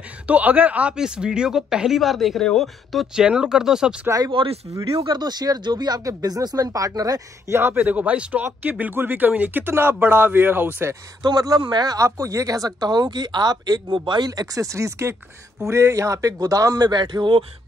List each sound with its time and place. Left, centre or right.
0.3 s speech: centre
4.1 s speech: right
4.6 s speech: right
7.5 s speech: right
11.2 s speech: right
12.0 s speech: right
13.9 s speech: right